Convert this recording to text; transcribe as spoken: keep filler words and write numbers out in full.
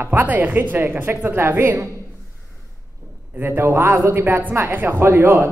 הפרט היחיד שקשה קצת להבין זה את ההוראה הזאת בעצמה. איך יכול להיות?